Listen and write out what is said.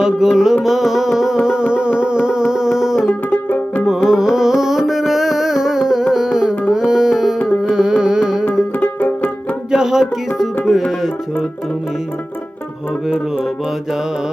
পাগল মন, মন রে, যাহা কিছু পেয়েছ তুমি ভবের বাজার।